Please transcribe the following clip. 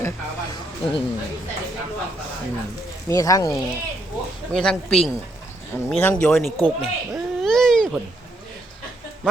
มีทั้งปิ้ง มีทั้งโยยนี่กุกนี่เอ้ยพุ่น